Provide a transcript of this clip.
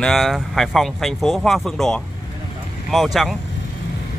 Hải Phòng, thành phố Hoa Phượng Đỏ, màu trắng.